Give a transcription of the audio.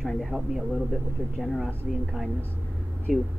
Trying to help me a little bit with her generosity and kindness, to